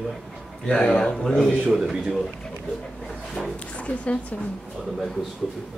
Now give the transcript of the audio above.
Yeah. Only I will show the video of the Excuse me, sorry. Of the microscopic.